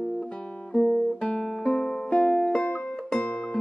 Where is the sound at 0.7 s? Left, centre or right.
Left.